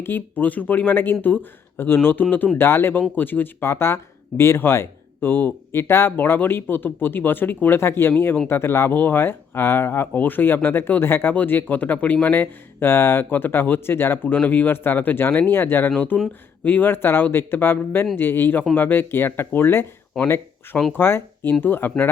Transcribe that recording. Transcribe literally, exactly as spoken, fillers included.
কি প্রচুর পরিমাণে কিন্তু নতুন নতুন ডাল এবং কচি কচি পাতা বের হয়। তো এটা বরাবরই প্রতি বছরই করে থাকি আমি এবং তাতে লাভও হয়। আর অবশ্যই আপনাদেরকেও দেখাবো যে কতটা পরিমাণে কতটা হচ্ছে। যারা পুরনো ভিউয়ার্স তারা তো জানেনই, আর যারা নতুন ভিউয়ার্স তারাও দেখতে পারবেন যে এই রকমভাবে কেয়ারটা করলে অনেক সংখ্যায় কিন্তু আপনারা।